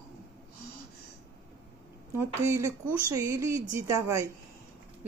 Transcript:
Ну ты или кушай, или иди давай.